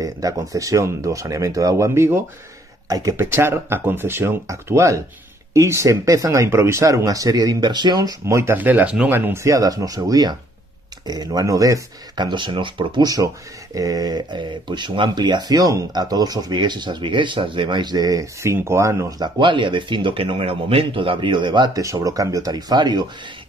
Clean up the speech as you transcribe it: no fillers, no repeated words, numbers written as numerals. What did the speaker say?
Da concesión do saneamento de auga en Vigo, hai que pechar a concesión actual. E se empezan a improvisar unha serie de inversións, moitas delas non anunciadas no seu día. No ano 10, cando se nos propuso pois unha ampliación a todos os vigueses e as viguesas de máis de 5 anos da Aqualia, dicindo que non era o momento de abrir o debate sobre o cambio tarifario.